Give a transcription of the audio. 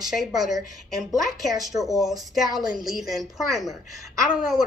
Shea Butter and Black Castor Oil Styling Leave-In Primer. I don't know what